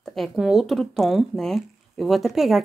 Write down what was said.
É com outro tom, né? Eu vou até pegar.